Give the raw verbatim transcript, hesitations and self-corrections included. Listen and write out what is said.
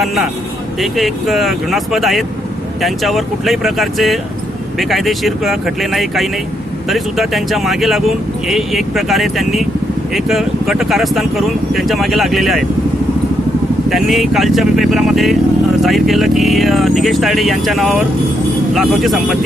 त्यांना ते एक एक घृणास्पद आहेत. त्यांच्यावर कुठल्याही प्रकारचे बेकायदेशीर खटले नाही, काही नाही, तरीसुद्धा त्यांच्या मागे लागून हे एक प्रकारे त्यांनी एक कटकारस्थान करून त्यांच्या मागे लागलेले आहेत. त्यांनी कालच्या पेपरामध्ये अ, जाहीर केलं की अ, दिगेश तायडे यांच्या नावावर लाखोची संपत्ती.